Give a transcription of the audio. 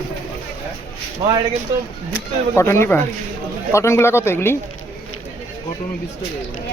Cotton নিবা? কটনগুলো কত এগুলি? কটন 20 টাকা।